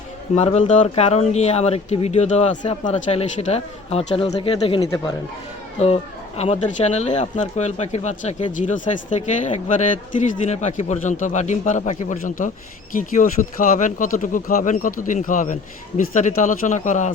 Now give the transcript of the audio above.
Marble দেওয়ার কারণ নিয়ে আমার একটি ভিডিও দেওয়া আছে, আপনারা চাইলে সেটা আমার চ্যানেল থেকে দেখে নিতে পারেন। তো আমাদের চ্যানেলে আপনার কোয়েল পাখির বাচ্চাকে 0 সাইজ থেকে একবারে 30 দিনের পাখি পর্যন্ত বা ডিম পাড়া পাখি পর্যন্ত কি কি ওষুধ খাওয়াবেন, কতটুকু খাওয়াবেন, কতদিন খাওয়াবেন বিস্তারিত আলোচনা করা।